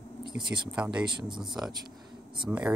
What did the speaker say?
You can see some foundations and such. Some areas.